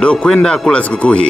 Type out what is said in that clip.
Kwenda kula sikukuu hii.